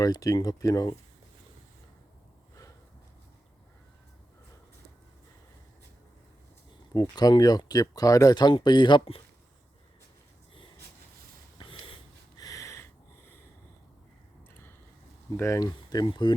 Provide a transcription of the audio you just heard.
ร่อยจริงครับพี่น้อง ปลูกครั้งเดียวเก็บขายได้ทั้งปีครับ แดงเต็มพื้น